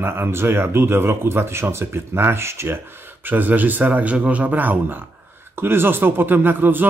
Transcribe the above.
Andrzeja Dudę w roku 2015 przez reżysera Grzegorza Brauna, który został potem nagrodzony.